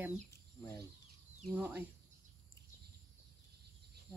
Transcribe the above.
แม่น หนูน้อย